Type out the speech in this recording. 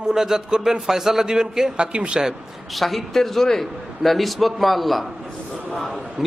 মুনাজাত করবেন, ফয়সালা দিবেন কে? হাকিম সাহেব। সাহিত্যের জোরে না নিসবত মা আল্লাহ?